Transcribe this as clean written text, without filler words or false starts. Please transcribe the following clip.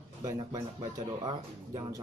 Banyak-banyak baca doa, jangan.